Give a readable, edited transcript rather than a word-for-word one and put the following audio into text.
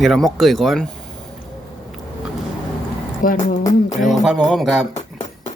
เดี๋ยวเรามอกเกยก่อน กวาดหอม เดี๋ยวฟันหอมครับ